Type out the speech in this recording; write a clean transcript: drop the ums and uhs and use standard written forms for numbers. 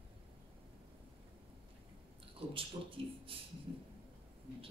Clube Desportivo.